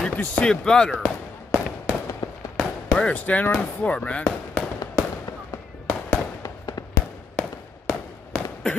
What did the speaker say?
You can see it better. Right here, standing on the floor, man.